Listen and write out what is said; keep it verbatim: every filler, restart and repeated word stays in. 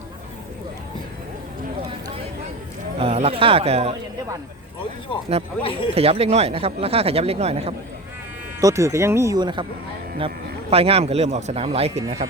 อ่าราคาก็ นะครับขยับเล็กน้อยนะครับ ราคาขยับเล็กน้อยนะครับ ตัวถือก็ยังมีอยู่นะครับนะครับควายงามก็เริ่มออกสนามหลายขึ้นนะครับ